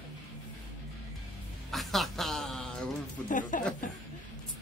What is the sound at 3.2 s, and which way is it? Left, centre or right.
Speech, left.